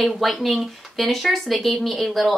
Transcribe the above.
A whitening finisher, so they gave me a little